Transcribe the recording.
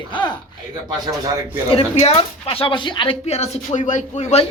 হ্যাঁ, এটা পাশাপাশি আরেক পেয়ার। এটা পেয়ার পাশাপাশি আরেক পেয়ার আছে। কই ভাই, কই ভাই?